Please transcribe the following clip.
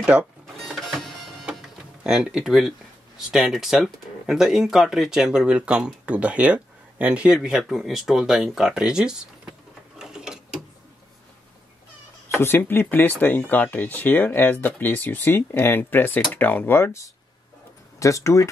It up and it will stand itself, and the ink cartridge chamber will come to the here, and here we have to install the ink cartridges. So simply place the ink cartridge here as the place you see and press it downwards. Just do it.